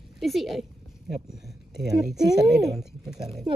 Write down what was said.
វាស៊ីអី ងាប់ទេអានេះស៊ីសត្វល្អិតអូនស៊ីសត្វល្អិត។